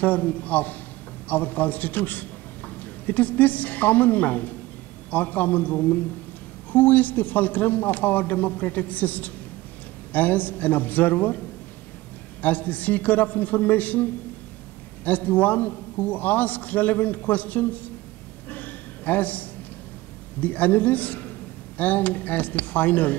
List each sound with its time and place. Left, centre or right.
0.0 s a man's voice: left
18.5 s a sound: left
20.3 s a man's voice: left